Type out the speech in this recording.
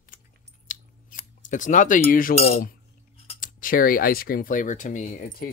It's not the usual cherry ice cream flavor to me. It tastes